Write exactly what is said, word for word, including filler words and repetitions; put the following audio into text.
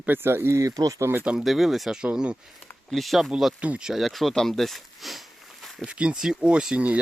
І просто ми там дивилися, що, ну, кліща була туча. Якщо там десь в кінці осені.